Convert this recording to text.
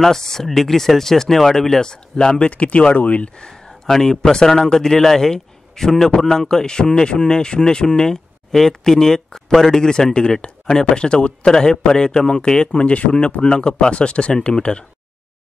50 degree सेल्सिअसने वाढविल्यास लांबीत किती वाढ होईल? आणि प्रसरणांक दिलेला आहे 0.0000131 पर डिग्री सेंटीग्रेड. आणि या प्रश्नाचं उत्तर आहे पर्याय क्रमांक 1, म्हणजे 0.65 सेंटीमीटर.